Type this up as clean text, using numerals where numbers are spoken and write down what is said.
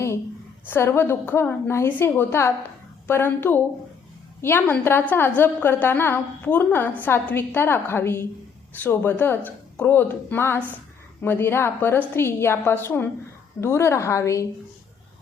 सर्व दुःख नाहीसे होतात, परंतु या मंत्राचा जप करताना पूर्ण सात्विकता राखावी. सोबतच क्रोध, मांस, मदिरा, परस्त्री यापासून दूर राहावे.